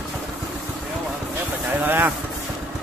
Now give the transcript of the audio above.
Kéo qua mình ép là chạy thôi ha.